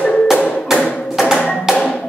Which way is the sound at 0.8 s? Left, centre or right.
Centre.